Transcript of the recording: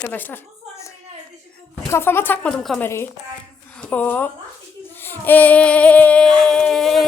Arkadaşlar. Kafama takmadım kamerayı. Hop.